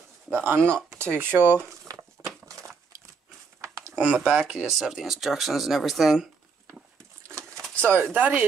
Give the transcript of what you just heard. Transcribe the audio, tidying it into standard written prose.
But I'm not too sure. On the back, you just have the instructions and everything. So that is.